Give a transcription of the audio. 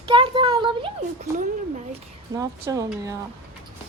Nereden alabilir miyim? Kullanırım belki. Ne yapacaksın onu ya?